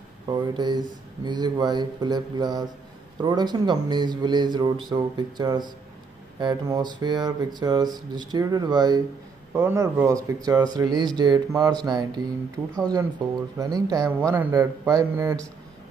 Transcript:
Coates, music by Philip Glass. Production companies Village Roadshow Pictures, Atmosphere Pictures, distributed by Warner Bros. Pictures. Release date March 19, 2004. Running time 105 minutes.